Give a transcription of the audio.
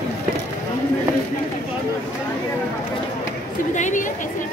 सुविधाएं भी है, फैसिलिटी।